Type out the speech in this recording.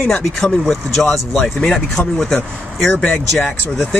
May not be coming with the jaws of life. They may not be coming with the airbag jacks or the things.